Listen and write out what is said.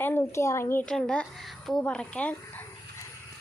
ഞാൻ തൂക്കി ഇറങ്ങിയിട്ടുണ്ട് പൂ പറിക്കാൻ.